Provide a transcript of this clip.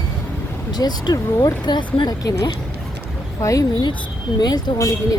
Just road cross ಮಾಡೋಕ್ಕೇ 5 minutes ಮೇಲೆ ತೊಗೊಂಡಿದ್ದೀನಿ.